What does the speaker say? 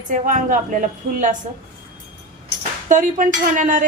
वांग आपल्याला फुल असं तरी पण छान येणार.